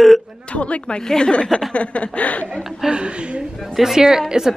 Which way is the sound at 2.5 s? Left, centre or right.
Centre.